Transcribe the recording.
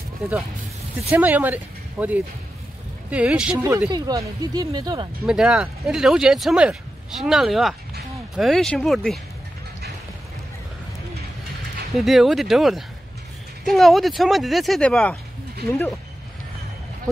དེ་དོ། དེ་ཚེར་མ་ཡོད་མ་རེད། འོ་དེ། དེ་འོ་ཞིམ་པོ་དེ། འདི་མེ་ཏོག་ར། མི་དེ་ཨེ་འདི་འདྲ་བོ་ཅན་ཚོད་མ་ཡོད། ཤིང་ནགས་ལ་ཡོད་ཨ། འོ་ཞིམ་པོ་དེ། དེ་འོ་དེ་འདྲ་བོ་རེད། དེ་ང་འོ་དེ་ཚོད་མ་དེ་དེ་ཚེ་དེ་པ། མི་འདུག།